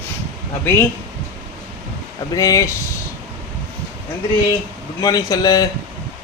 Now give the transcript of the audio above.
அபி, அபினேஷ், எந்திரி, good morning சொல்லு.